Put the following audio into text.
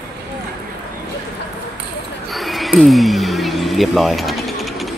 เรียบร้อยครับ